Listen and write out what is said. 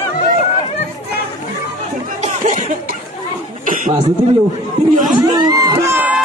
Pass to Tirio. Tirio.